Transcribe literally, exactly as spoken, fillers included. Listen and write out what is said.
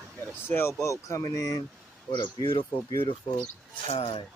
Got a sailboat coming in. What a beautiful, beautiful time.